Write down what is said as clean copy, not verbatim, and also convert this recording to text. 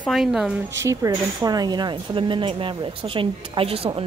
Find them cheaper than $4.99 for the Midnight Mavericks, which I just don't